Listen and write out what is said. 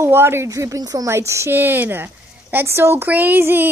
Water dripping from my chin. That's so crazy.